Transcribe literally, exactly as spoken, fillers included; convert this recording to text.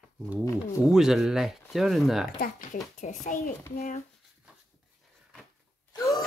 Ooh, ooh, there's a letter in there. That's it to say it now.